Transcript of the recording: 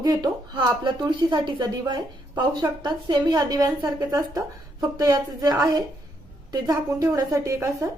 घेतो. हा आपला तुळशीसाठीचा दिवा आहे, पाहू शकता. सेम ह्या दिव्यांसारखंच असतं, फक्त याचं जे आहे ते झाकून ठेवण्यासाठी एक असं.